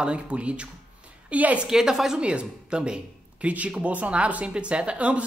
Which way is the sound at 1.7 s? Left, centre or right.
Centre.